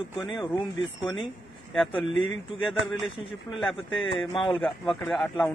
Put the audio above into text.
కొని రూమ్ తీసుకొని లేకపోతే living together relationship లో, లేకపోతే మామూలుగా అక్కడ అట్లా.